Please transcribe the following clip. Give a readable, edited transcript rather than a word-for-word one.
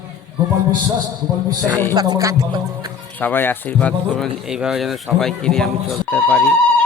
গোপাল বিশ্বাস, গোপাল বিশ্বাস এই একজন আমাদের ভালো। সবাই আশীর্বাদ করবেন, এইভাবে যেন সবাইকে নিয়ে আমি চলতে পারি।